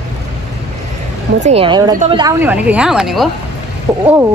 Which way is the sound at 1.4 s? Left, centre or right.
Right.